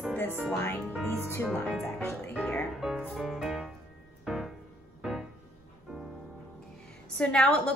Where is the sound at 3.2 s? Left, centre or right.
Centre.